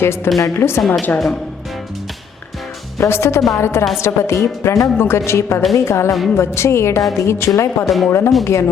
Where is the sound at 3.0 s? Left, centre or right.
Left.